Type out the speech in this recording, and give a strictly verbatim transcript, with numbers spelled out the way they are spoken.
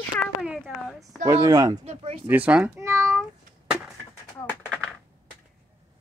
Have one of those. What do you want? The bracelet. This one? No. Oh.